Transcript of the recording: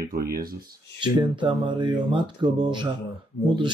Jezus. Święta Maryjo, Matko Boża, módl